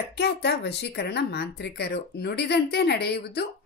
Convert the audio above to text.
ಪ್ರಖ್ಯಾತ ವಶೀಕರಣ ಮಾಂತ್ರಿಕರು, ನುಡಿದಂತೆ ನಡೆಯುವುದು.